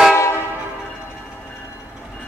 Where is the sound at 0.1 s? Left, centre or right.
Left.